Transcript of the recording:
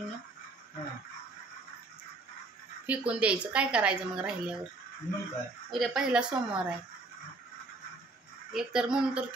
फेकून द्यायचं, काय करायचं मग राहिल्यावर? मग काय? उद्या पहिला सोमवार आहे एक तर, म्हणून तर.